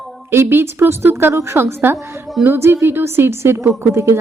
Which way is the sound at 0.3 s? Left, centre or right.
Right.